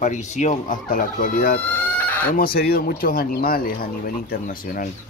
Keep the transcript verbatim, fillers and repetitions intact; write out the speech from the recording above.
Aparición hasta la actualidad. Hemos cedido muchos animales a nivel internacional.